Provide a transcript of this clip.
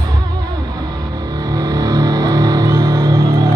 (no speech)